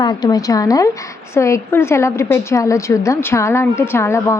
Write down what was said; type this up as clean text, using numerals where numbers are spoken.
Back to my channel. So egg పులుసు ఎలా prepare చేయాలో చూద్దాం. చాలా అంటే చాలా బాగుంటుంది.